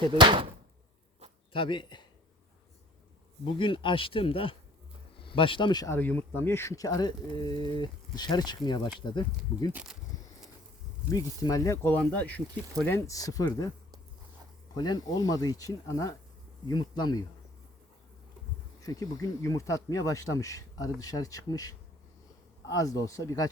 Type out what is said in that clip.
Sebebi tabi bugün açtığımda başlamış arı yumurtlamaya. Çünkü arı dışarı çıkmaya başladı bugün. Büyük ihtimalle kovanda, çünkü polen sıfırdı. Polen olmadığı için ana yumurtlamıyor. Çünkü bugün yumurta atmaya başlamış. Arı dışarı çıkmış. Az da olsa birkaç